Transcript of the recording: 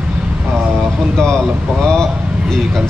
Honda lampanga ih kan.